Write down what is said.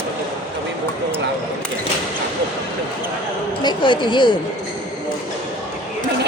ทวีมุกวงเราแก่36 ไม่เคยตีที่อื่น ไม่แน่